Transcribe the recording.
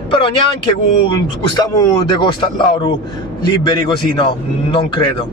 Però neanche cu stamu de costa all'auru liberi così, no, non credo.